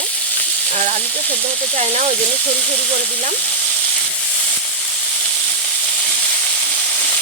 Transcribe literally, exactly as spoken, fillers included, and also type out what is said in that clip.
আর আলুটা সেদ্ধ হতে চায় না, ওই জন্য সরু সরু করে দিলাম।